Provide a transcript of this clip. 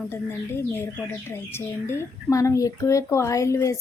ఉంటుందండి. మీరు కూడా ట్రై చేయండి. మనం ఎక్కువ ఎక్కువ ఆయిల్ వేసి.